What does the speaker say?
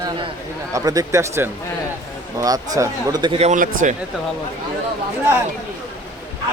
আপনারা দেখতে আসছেন? ও আচ্ছা, গরু দেখে কেমন লাগছে? ভালো।